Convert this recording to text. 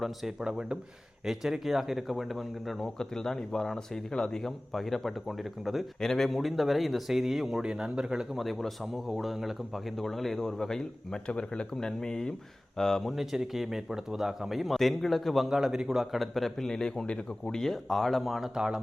செயற்பட வேண்டும், எச்சரிக்கையாக இருக்க வேண்டும் என்கின்ற நோக்கத்தில் தான் இவ்வாறான செய்திகள் அதிகம் பகிரப்பட்டுக் கொண்டிருக்கின்றது. எனவே முடிந்தவரை இந்த செய்தியை உங்களுடைய நண்பர்களுக்கும் அதேபோல சமூக ஊடகங்களுக்கும் பகிர்ந்து கொள்ளுங்கள். ஏதோ ஒரு வகையில் மற்றவர்களுக்கும் நன்மையையும் முன்னெச்சரிக்கையையும் ஏற்படுத்துவதாக அமையும். தென்கிழக்கு வங்காள விரிகுடா கடற்பரப்பில் நிலை கொண்டிருக்கக்கூடிய ஆழமான தாளம்.